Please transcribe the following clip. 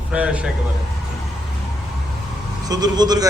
Fresh একেবারে। সুদূর বুদুর।